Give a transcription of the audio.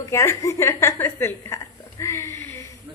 Que anda llorando es el gato.